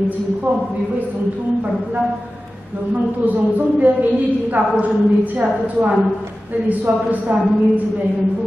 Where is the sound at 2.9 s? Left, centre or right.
Right.